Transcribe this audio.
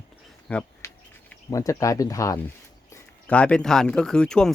นะครับ มันจะกลายเป็นถ่าน กลายเป็นถ่านก็คือช่วง